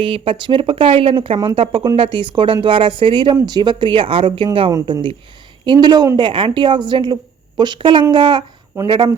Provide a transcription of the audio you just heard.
పచ్చిమిరపకాయలను క్రమం తప్పకుండా తీసుకోవడం ద్వారా శరీరం జీవక్రియ ఆరోగ్యంగా ఉంటుంది. ఇందులో ఉండే యాంటీ ఆక్సిడెంట్లు పుష్కలంగా ఉండడం.